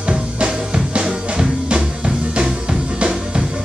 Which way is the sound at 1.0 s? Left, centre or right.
Centre.